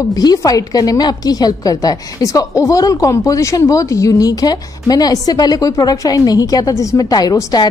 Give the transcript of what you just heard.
भी फाइट करने में आपकी हेल्प करता है। इसका ओवरऑल कॉम्पोजिशन बहुत यूनिक है। मैंने इससे पहले कोई प्रोडक्ट ट्राई नहीं किया था जिसमें टायरोस्टैट